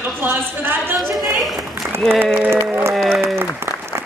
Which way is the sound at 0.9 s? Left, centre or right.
Centre.